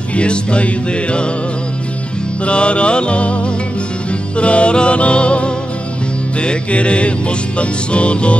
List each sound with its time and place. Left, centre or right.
0.1 s music: left
2.4 s music: left